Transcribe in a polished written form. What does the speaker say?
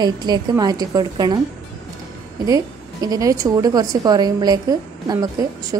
പ്ലേറ്റിലേക്ക് മാറ്റി കൊടുക്കണം. ഇതിന്റെ ചൂട് കുറച്ച് കുറയുമ്പോഴേക്ക് നമുക്ക്.